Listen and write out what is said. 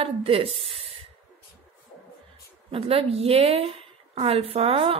This, मतलब ये alpha.